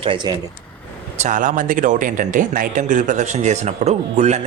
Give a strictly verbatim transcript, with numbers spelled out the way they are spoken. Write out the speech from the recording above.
Try చేయండి. చాలా మందికి డౌట్ ఏంటంటే, నైట్ టైం గిరి ప్రదక్షిణ చేసినప్పుడు గుళ్ళన్నీ.